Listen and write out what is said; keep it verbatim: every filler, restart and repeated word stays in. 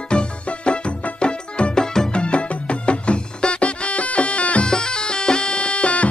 (no speech)